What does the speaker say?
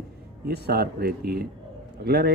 ये शार्प रहती है। अगला।